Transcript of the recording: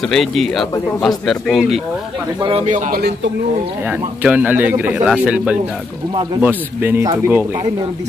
Reggie at Master Pogi. Marami akong balintong noon. Ayan, John Alegre, Russell Baldago, Boss Benito Goki.